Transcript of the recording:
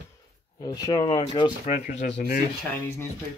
It was shown on Ghost Adventures as a news. Chinese newspaper.